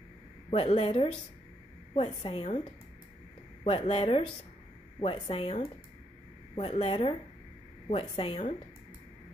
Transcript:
What letters? What sound? What letters? What sound? What letter? What sound?